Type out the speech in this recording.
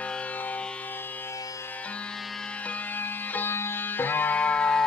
(no speech)